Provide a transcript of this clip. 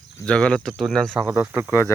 जगल तो तुन्यान सांगत असतो किंवा.